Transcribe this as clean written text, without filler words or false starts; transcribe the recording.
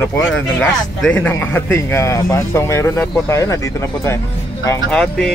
Na po, ang last day ng ating so meron na po tayo, nandito na po tayo. Ang ating